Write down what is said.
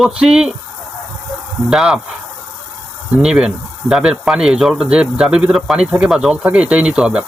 কচি ডাব নেবেন, ডাবের পানি, জলটা যে ডাবের ভিতরে পানি থাকে বা জল থাকে এটাই নিতে হবে।